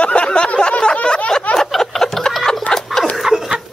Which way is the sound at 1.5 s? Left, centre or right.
Centre.